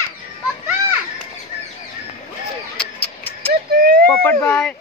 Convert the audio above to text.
Popatbhai.